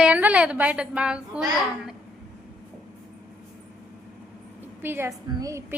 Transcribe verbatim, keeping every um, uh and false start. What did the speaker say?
ఎండ లేదు బయట, బాగా కూల్గా ఉంది. ఇప్పి చేస్తుంది ఇప్పి.